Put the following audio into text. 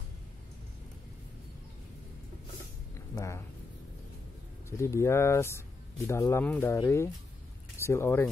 Nah, jadi dia di dalam dari seal o-ring.